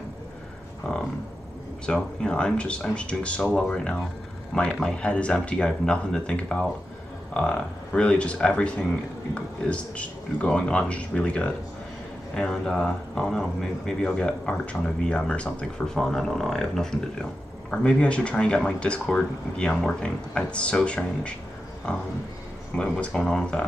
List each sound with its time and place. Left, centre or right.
0.8 s speech: centre